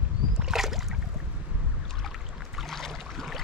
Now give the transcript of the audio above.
(no speech)